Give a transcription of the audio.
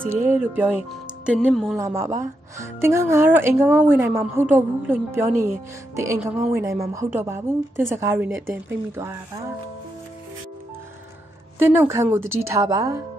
စေတယ်လို့ပြောရင်သင်နစ်မွန်းလာမှာပါ။သင်ကငါကတော့အိမ်ကောင်းကောင်းဝင်နိုင်မှာမဟုတ်တော့ဘူးလို့ပြောနေရင်သင်အိမ်ကောင်းကောင်းဝင်နိုင်မှာမဟုတ်တော့ပါဘူး။သင်စကားတွေနဲ့သင်ပိတ်မိသွားတာပါ။သင်နှုတ်ခမ်းကိုသတိထားပါ။